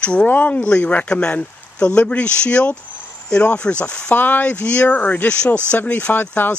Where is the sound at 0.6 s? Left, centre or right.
Left.